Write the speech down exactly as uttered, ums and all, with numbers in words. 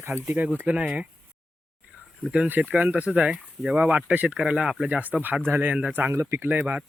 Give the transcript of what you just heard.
खालती काय घुसलं नाही आहे. मित्रांनो, शेतकऱ्यांना तसंच आहे, जेव्हा वाटतं शेतकऱ्याला आपलं जास्त भात झालं, यंदा चांगलं पिकलं आहे भात.